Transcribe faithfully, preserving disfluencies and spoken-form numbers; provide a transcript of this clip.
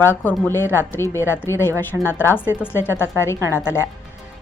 टवाळखोर मुले रात्री बेरात्री रहिवाशांना त्रास देत असल्याच्या तक्रारी करण्यात आल्या.